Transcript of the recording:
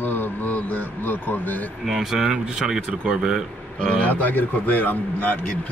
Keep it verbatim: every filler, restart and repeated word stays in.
Little, little, little, little Corvette. You know what I'm saying? We're just trying to get to the Corvette. And then after I get a Corvette, I'm not getting.